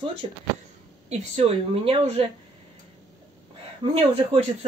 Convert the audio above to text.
Кусочек, и все, и мне уже хочется.